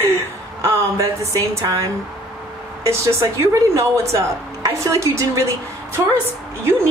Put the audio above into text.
But at the same time, it's just like you already know what's up. I feel like you didn't really, Taurus, you